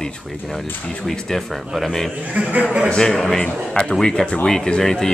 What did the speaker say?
Each week, you know, just each week's different. But I mean, after week after week, is there anything